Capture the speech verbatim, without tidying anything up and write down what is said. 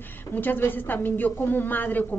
Muchas veces también yo como madre o como